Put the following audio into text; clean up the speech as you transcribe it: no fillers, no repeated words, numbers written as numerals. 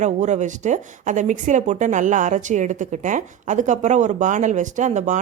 ஊற வச்சுட்டு அதை மிக்சியில் போட்டு நல்லா அரைச்சி எடுத்துக்கிட்டேன். அதுக்கப்புறம் ஒரு பானல் வச்சுட்டு அந்த